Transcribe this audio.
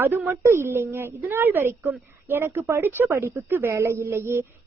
அது மட்டும் இல்லைங்க, இது நாள் வரைக்கும் எனக்கு படிச்ச படிப்புக்கு வேலை இல்லையே.